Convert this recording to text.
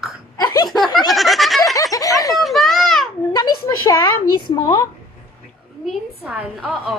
Ano ba? Na-miss mo siya? Mismo? Minsan, oo.